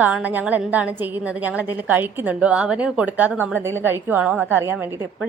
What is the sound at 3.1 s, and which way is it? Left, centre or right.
A woman's voice, right.